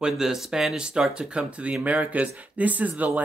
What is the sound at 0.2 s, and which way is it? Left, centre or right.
Speech, centre.